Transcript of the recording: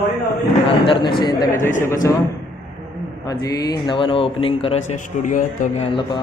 અંદરનું સીન તમે જોઈ શકો છો. હજી નવો નવો ઓપનિંગ કરે છે સ્ટુડિયો, તો કે લોકો.